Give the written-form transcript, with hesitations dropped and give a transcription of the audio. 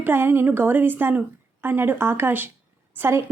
అభిప్రాయాన్ని నేను గౌరవిస్తాను అన్నాడు ఆకాష్. సరే.